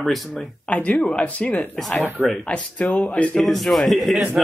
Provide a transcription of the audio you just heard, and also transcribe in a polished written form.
Recently? I do. I've seen it. It's not great. I still enjoy it. It is.